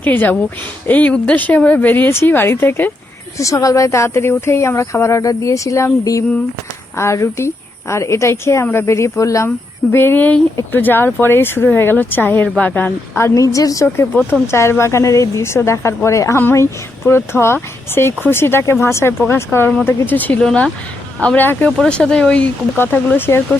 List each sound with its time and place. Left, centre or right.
0.0 s speech: left
3.3 s a woman's voice: left
9.9 s speech: left
13.3 s a woman's voice: left
13.8 s a woman's voice: left
20.4 s speech: centre
21.2 s speech: left
21.8 s speech: centre
22.8 s a woman's voice: left